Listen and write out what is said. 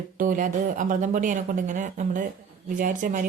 കിട്ടൂല. അത് അമൃതം പൊടി അതിനെ കൊണ്ട് ഇങ്ങനെ നമ്മൾ വിചാരിച്ച മാതിരി.